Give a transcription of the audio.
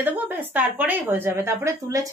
দেবো, ব্যাস তারপরেই হয়ে যাবে। তারপরে তুলে।